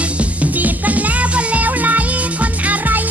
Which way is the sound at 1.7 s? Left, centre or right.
Right.